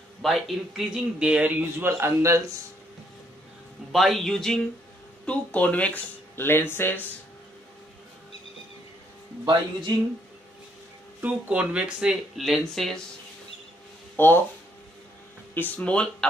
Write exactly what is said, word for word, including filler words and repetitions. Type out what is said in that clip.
By increasing their usual angles, by using two convex lenses, by using two convex lenses of small.